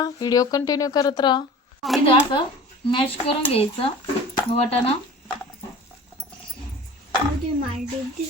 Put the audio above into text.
Video continue करत राहा. इथं असं मॅश करून घ्यायचं वाटाणा.